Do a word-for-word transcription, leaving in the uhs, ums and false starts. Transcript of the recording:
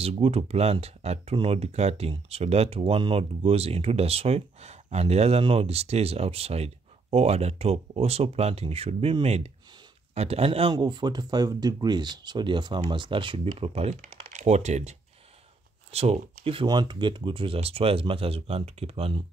It's good to plant at two node cutting so that one node goes into the soil and the other node stays outside or at the top. Also, planting should be made at an angle of forty-five degrees. So dear farmers, that should be properly coated. So if you want to get good results, try as much as you can to keep your